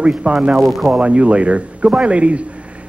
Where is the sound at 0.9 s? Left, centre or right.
Right.